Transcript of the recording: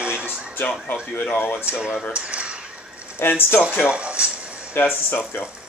Just don't help you at all whatsoever. And stealth kill. That's the stealth kill.